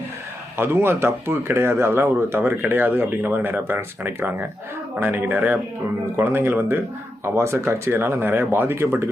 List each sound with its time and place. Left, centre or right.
0.5 s speech: right